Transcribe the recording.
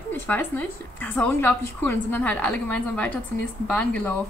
Ich weiß nicht. Das war unglaublich cool und sind dann halt alle gemeinsam weiter zur nächsten Bahn gelaufen.